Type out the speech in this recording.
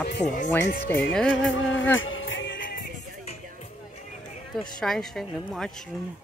Của Wednesday nữa. Tôi sai sai nữa mà chuyện.